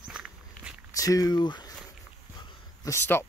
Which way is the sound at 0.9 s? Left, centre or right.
Left.